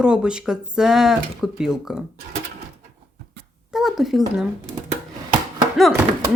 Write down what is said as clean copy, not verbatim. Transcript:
Коробочка, це копілка. Та ладно, фіг з ним. Ну,